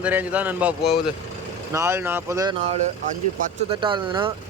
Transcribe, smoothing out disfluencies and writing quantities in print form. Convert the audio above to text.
இந்த ரேஞ்சு தான் நண்பா போகுது. 4.40, 4, 5 பச்சை தட்டாக இருந்ததுன்னா.